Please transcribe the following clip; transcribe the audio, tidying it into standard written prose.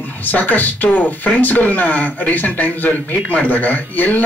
ಸಾಕಷ್ಟು ಫ್ರೆಂಡ್ಸ್ಗಳನ್ನ recent times ಅಲ್ಲಿ meet ಮಾಡಿದಾಗ ಎಲ್ಲ.